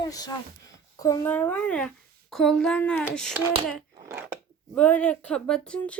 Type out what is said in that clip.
Arkadaşlar, kollar var ya, kollarını şöyle böyle kapatınca.